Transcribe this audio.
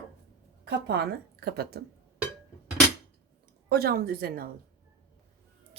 Kapağını kapatın. Ocağımızın üzerine alalım.